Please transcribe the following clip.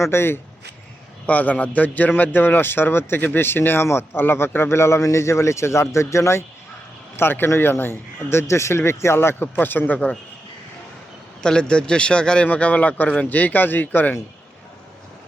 কোনোটাই পাওয়া যায় না। ধৈর্যের মাধ্যমে হলো সর্ব থেকে বেশি নেয়ামত। আল্লাহ পাক রব্বুল আলামিন নিজে বলেছে, যার ধৈর্য নাই তার কেন ইয়া নাই। ধৈর্যশীল ব্যক্তি আল্লাহ খুব পছন্দ করে। তাহলে ধৈর্য সহকারে মোকাবেলা করবেন, যেই কাজই করেন।